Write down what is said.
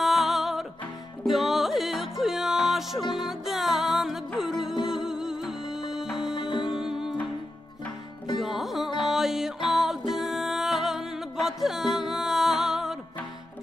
Gohi quyosh undan burun, gohi oy oldin botar.